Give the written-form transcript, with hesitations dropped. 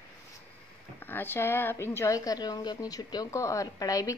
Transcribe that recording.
आशा है आप इंजॉय कर रहे होंगे अपनी छुट्टियों को और पढ़ाई भी।